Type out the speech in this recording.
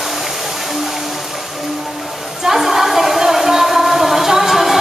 再一次多謝咁多位嘉賓同埋在場。